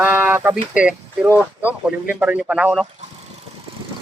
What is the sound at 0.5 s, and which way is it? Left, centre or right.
Speech, centre.